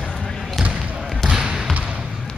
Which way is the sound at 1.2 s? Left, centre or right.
Right.